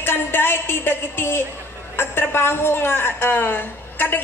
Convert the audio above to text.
Kanday ti dagiti agtrabaho nga.